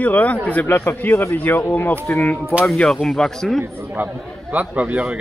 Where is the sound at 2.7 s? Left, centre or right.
Centre.